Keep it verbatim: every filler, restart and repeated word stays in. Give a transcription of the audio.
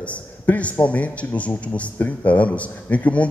Principalmente nos últimos trinta anos, em que o mundo